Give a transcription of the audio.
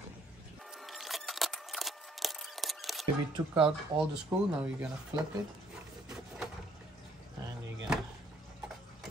We took out all the screw, now you're gonna flip it and you're gonna